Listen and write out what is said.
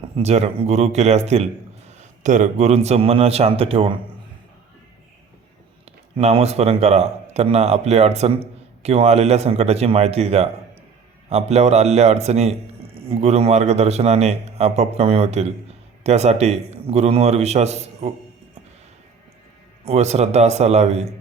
जर गुरु केले असतील तर गुरूंचं मन शांत ठेवून नामस्मरण करा. त्यांना आपली अडचण किंवा आलेल्या संकटाची माहिती द्या. आपल्यावर आलेल्या अडचणी गुरुमार्गदर्शनाने आपोआप कमी होतील. त्यासाठी गुरूंवर विश्वास व श्रद्धा असायला हवी.